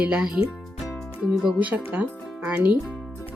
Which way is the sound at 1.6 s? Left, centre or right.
Centre.